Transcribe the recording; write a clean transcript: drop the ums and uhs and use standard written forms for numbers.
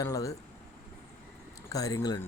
ഉള്ളത് കാര്യങ്ങളുണ്ട്.